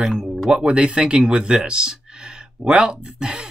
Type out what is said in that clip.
What were they thinking with this? Well,